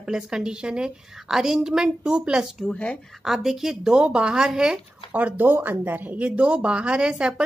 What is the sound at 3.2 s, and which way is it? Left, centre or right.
Speech, centre.